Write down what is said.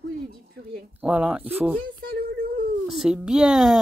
Il dit plus rien. Voilà, il faut. C'est bien ça, Loulou. C'est bien.